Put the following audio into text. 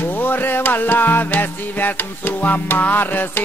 ගෝරවලා වැසි වැස්සුවා මාර.